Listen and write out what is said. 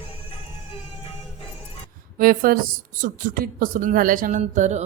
Wafers सुटसुटीत पसरून झाल्याच्यानंतर.